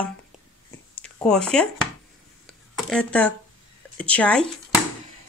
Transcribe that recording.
Кофе. Это чай.